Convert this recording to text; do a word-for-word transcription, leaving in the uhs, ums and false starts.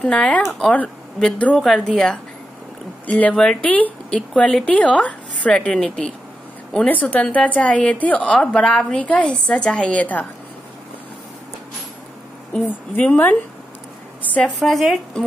अपनाया और विद्रोह कर दिया, लिबर्टी, इक्वालिटी और फ्रेटर्निटी। उन्हें स्वतंत्रता चाहिए थी और बराबरी का हिस्सा चाहिए था। Women suffragette.